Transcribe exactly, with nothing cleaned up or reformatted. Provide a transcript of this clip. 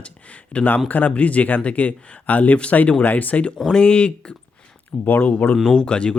এটা নামখানা ব্রিজ, যেখান থেকে লেফট সাইড এবং রাইট সাইড অনেক বড় বড় নৌকা যেগুলো।